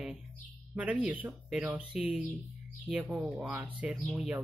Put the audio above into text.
Maravilloso, pero sí llegó a ser muy